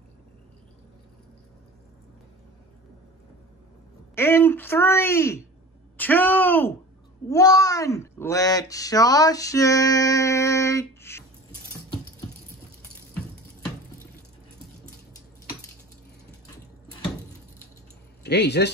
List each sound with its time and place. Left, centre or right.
4.1 s a woman's voice: centre
18.2 s speech: left